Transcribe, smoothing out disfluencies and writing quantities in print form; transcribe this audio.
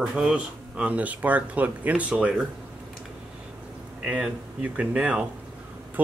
Hose on the spark plug insulator, and you can now pull